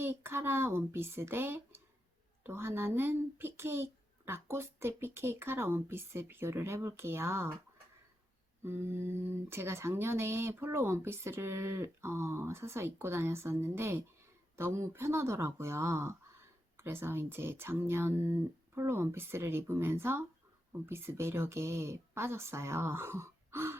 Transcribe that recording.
카라 원피스 대 또 하나는 PK 라코스테 PK 카라 원피스 비교를 해볼게요. 제가 작년에 폴로 원피스를 사서 입고 다녔었는데 너무 편하더라고요. 그래서 이제 작년 폴로 원피스를 입으면서 원피스 매력에 빠졌어요.